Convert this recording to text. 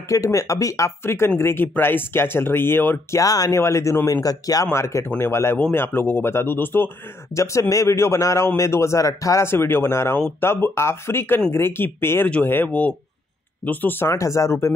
Market में अभी African grey की प्राइस क्या चल रही है और क्या आने वाले दिनों में इनका क्या मार्केट होने वाला है वो मैं आप लोगों को बता दूं। दोस्तों जब से मैं वीडियो बना रहा हूं, मैं 2018 से वीडियो बना रहा हूं, तब अफ्रीकन ग्रे की पेयर जो है वो दोस्तों 60,000 रुपये में।